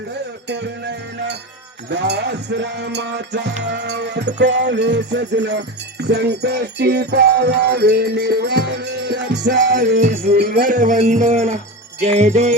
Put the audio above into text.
नैना दास रामाचा वटपावे सजना, संकष्टी पावावे निर्वावे रक्षावे सुरवर वंदना. जय देव.